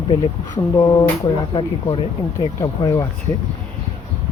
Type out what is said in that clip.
পেলে খুব সুন্দর করে আঁকাআঁকি করে, কিন্তু একটা ভয়ও আছে।